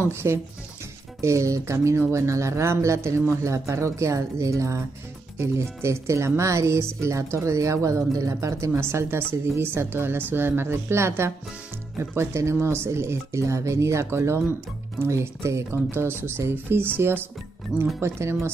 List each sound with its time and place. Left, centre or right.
0.0 s speech: right
1.2 s speech: right
17.7 s speech: centre
18.0 s speech: right